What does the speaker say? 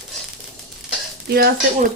तीळ असे.